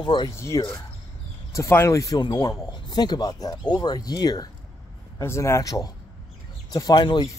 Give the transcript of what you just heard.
Over a year to finally feel normal. Think about that. Over a year as a natural to finally